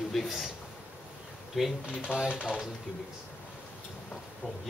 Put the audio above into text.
Cubics. 25,000 cubics. From here.